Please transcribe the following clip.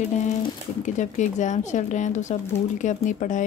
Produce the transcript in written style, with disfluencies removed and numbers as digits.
हैं इनके, जबकि एग्ज़ाम्स चल रहे हैं तो सब भूल के अपनी पढ़ाई।